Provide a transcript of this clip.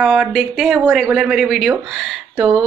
और देखते हैं वो रेगुलर मेरे वीडियो। तो।